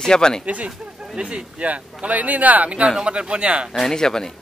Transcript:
Siapa nih? Desi, Desi, ya. Kalau ini nah, minta nomor teleponnya. Nah, ini siapa nih?